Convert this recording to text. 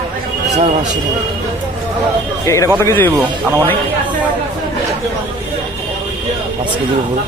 550 টাকা। এটা কত কেজি হইব আনুমানিক? 5 কেজির উপরে।